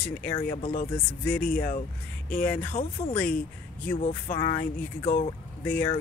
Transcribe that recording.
Area below this video, and hopefully you will find you could go there.